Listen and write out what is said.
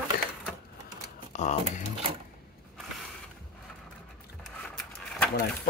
When I